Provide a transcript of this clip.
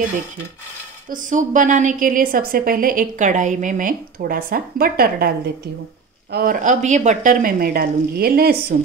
ये देखिए, तो सूप बनाने के लिए सबसे पहले एक कढ़ाई में मैं थोड़ा सा बटर डाल देती हूँ और अब ये बटर में मैं डालूंगी ये लहसुन।